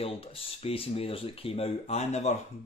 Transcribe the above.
Space Invaders that came out. I never